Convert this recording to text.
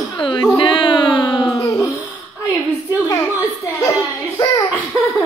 Oh no. I have a silly mustache.